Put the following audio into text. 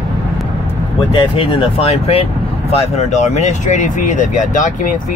What they have hidden in the fine print, $500 administrative fee, they've got document fee.